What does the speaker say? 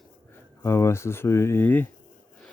Havası suyu iyi.